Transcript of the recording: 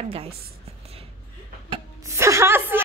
Guys. Sasi.